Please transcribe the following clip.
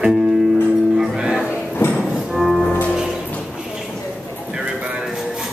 All right. Everybody.